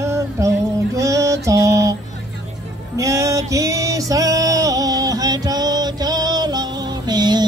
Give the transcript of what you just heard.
Rau ntsuab txog niam kiv xav hais rau cov laus nej.